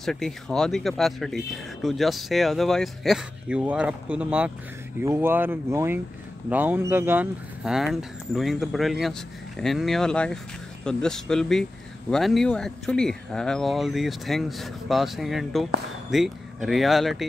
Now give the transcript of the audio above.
Or the capacity to just say otherwise. If you are up to the mark, you are going down the gun and doing the brilliance in your life. So this will be when you actually have all these things passing into the reality.